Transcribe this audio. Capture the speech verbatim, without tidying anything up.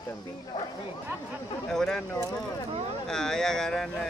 También. Ahora no, ahí agarran.